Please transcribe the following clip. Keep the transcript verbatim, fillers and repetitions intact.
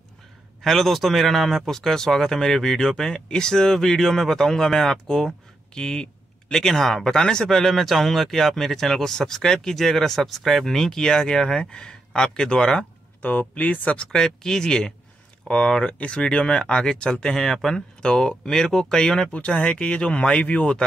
Hello दोस्तों, मेरा नाम है पुष्कर, स्वागत है मेरे वीडियो पे। इस वीडियो में बताऊंगा मैं आपको कि, लेकिन हाँ, बताने से पहले मैं चाहूँगा कि आप मेरे चैनल को सब्सक्राइब कीजिए। अगर सब्सक्राइब नहीं किया गया है आपके द्वारा तो प्लीज़ सब्सक्राइब कीजिए। और इस वीडियो में आगे चलते हैं अपन। तो मेरे को कईयों ने पूछा है कि ये जो my view होता